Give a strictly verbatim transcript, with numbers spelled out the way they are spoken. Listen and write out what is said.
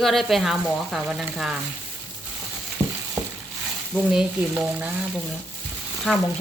ก็ได้ไปหาหมอค่ะวันอังคาร พรุ่งนี้กี่โมงนะพรุ่งนี้ ห้าโมง